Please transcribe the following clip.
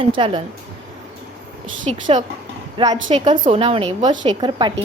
संचालन शिक्षक राजशेखर सोनावणे व शेखर पाटील.